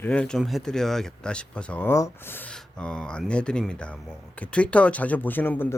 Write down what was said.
좀 해드려야겠다 싶어서 안내해드립니다. 뭐 이렇게 트위터 자주 보시는 분들.